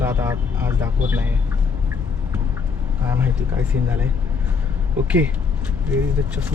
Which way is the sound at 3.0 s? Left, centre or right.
Centre.